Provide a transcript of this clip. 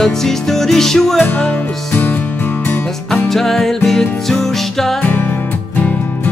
Dann ziehst du die Schuhe aus, das Abteil wird zu steil.